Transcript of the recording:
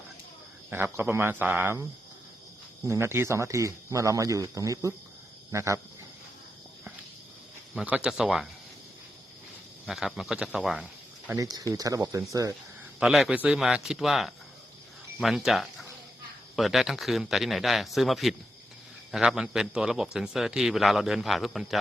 นะครับ ก็ประมาณ3 1 นาที2 นาที เมื่อเรามาอยู่ตรงนี้ปุ๊บนะครับ มันก็จะสว่าง นะครับ มันก็จะสว่าง อันนี้คือใช้ระบบเซ็นเซอร์ ตอนแรกไปซื้อมาคิดว่า มันจะ เปิดได้ทั้งคืน แต่ที่ไหนได้ซื้อมาผิด นะครับ มันเป็นตัวระบบเซ็นเซอร์ที่เวลาเราเดินผ่านปุ๊บมันจะ